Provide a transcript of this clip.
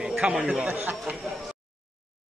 Come on, you Welsh.